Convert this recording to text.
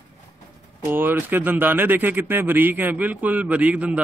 और इसके दंदाने देखें कितने बारीक हैं, बिल्कुल बारीक दंदाने।